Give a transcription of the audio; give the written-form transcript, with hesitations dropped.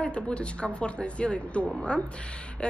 Это будет очень комфортно сделать дома.